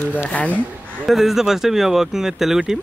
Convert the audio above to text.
The hand. So this is the first time you are working with Telugu team.